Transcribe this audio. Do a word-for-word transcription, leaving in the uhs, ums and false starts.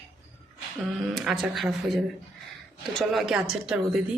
আচার খারাপ হয়ে যাবে। তো চলো আগে আচারটা রোদে দিই।